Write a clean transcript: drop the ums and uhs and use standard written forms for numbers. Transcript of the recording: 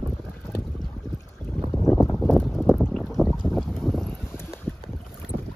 (no speech)